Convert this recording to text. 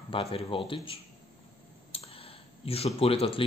battery voltage. You should put it at